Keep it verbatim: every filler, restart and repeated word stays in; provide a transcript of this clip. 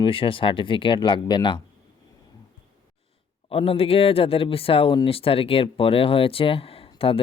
বিষয়ে সার্টিফিকেট লাগবে না। অন্যদিকে যাদের ভিসা উনিশ তারিখের পরে হয়েছে, তাদের।